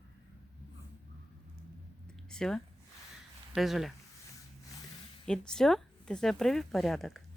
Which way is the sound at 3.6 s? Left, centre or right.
Centre.